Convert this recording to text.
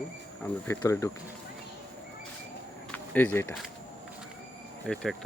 আমরা ভেতরে ঢুকি। এই যে এটা একটা।